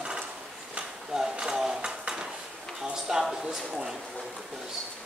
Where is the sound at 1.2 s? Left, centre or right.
Centre.